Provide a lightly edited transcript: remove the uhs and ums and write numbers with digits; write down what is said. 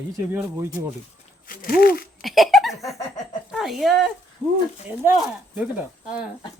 ഈ ചെവിയോട് പോയിക്കോട്ട്. അയ്യോ, എന്താ? കേക്കട്ടാ. ആ.